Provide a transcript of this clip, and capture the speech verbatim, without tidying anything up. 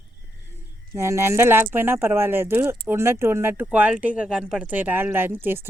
నేను ఎండ లేకపోయినా పర్వాలేదు, ఉన్నట్టు ఉన్నట్టు క్వాలిటీగా కనపడతాయి రాళ్ళు అని తీస్తున్నాను.